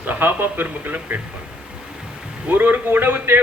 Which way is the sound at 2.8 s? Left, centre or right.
Right.